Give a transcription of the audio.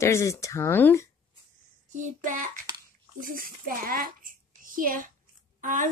There's his tongue. He's back. This is back. Here.